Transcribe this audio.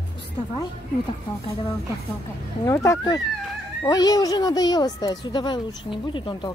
Вставай и вот так толкай, давай вот так толкай. Ну так тоже. Ой, ей уже надоело стоять. Все, давай лучше не будет он толкать.